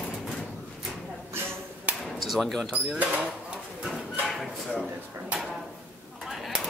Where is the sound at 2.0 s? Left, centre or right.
Centre.